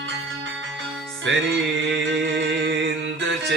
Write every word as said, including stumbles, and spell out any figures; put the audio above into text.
Senin.